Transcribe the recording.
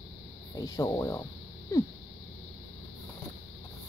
Facial oil.